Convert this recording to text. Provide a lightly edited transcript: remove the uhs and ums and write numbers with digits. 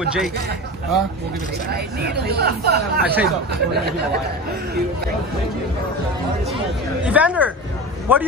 With Jake. Huh? We'll give it a second. I say we're gonna give a lot. Evander, what do